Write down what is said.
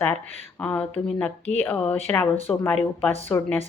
तुम्ही नक्की श्रावण सोमवारी उपवास सोडण्यास.